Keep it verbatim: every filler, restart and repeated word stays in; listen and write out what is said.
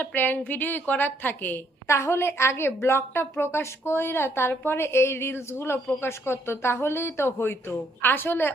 Prank ভিডিওই করার থাকে, তাহলে আগে ব্লগটা প্রকাশ কইরা তারপরে এই রিলসগুলো প্রকাশ করতো, তাহলেই তো হইতো। আসলে।